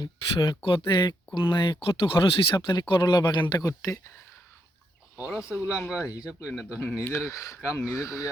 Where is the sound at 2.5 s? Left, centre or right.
Left.